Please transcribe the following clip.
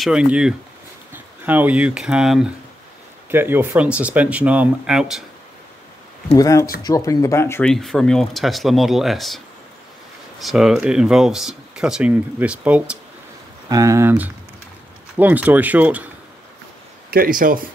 Showing you how you can get your front suspension arm out without dropping the battery from your Tesla Model S. So it involves cutting this bolt, and long story short, get yourself